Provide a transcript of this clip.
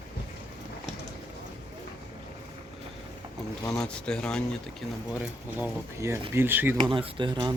12-гранні такі набори головок є. Більший 12 гран.